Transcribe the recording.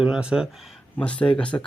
असं मस्त एक असं.